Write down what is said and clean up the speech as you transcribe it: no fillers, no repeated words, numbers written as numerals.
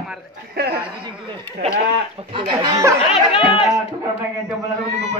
तुकाराम नाईक यांच्या मुलाला लिंबू.